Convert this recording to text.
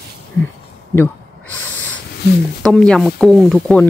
ดู ต้มยำกุ้งทุกคน